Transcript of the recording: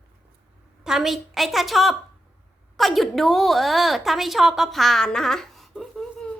ถ้าไม่ไอ้ถ้าชอบ ก็หยุดดู เออ ถ้าไม่ชอบก็ผ่านนะคะ